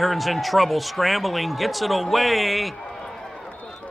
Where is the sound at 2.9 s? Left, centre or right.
Centre.